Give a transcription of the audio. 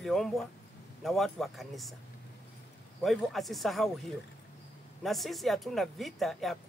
Iliombwa na watu wa kanisa. Kwa hivyo asisahau hiyo, na sisi hatuna vita ya.